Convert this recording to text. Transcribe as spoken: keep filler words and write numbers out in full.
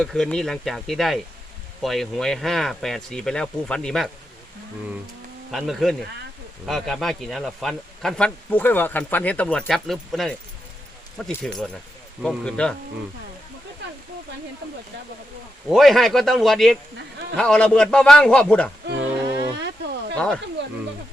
คืนนี้หลังจากที่ได้ปล่อยหวยห้าแปดสี่ไปแล้วปูฝันดีมาก อืม ฝันเมื่อคืนนี่เออกลับมากี่นั้นละฝันคันฝันปูเคยว่าคันฝันเห็นตำรวจจับหรือนั่นนี่มันสิถือรถนะก้มขึ้นเด้อ อืม มันก็ตั้งผู้ฝันเห็นตำรวจจับบ่ครับพ่อ โอ้ยให้ก็ตำรวจอีกถ้าเอาระเบิดมาวางพ่อพูดอ่ะ โอ้ อ๋อ ตำรวจ อืม